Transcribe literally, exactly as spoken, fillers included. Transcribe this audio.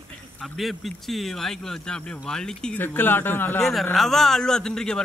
அப்படியே பிச்சு வாய்க்குள்ள வச்சா அப்படியே வழுக்கிக்கிட்டு செக்கில் ஆட்டம் நல்லா. அப்படியே இந்த ரவா அல்வா தின்றுக்க.